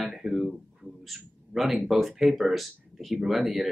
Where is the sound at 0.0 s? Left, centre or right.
Centre.